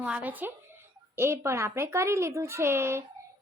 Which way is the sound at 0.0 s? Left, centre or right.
Centre.